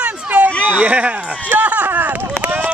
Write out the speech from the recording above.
Yeah. Job.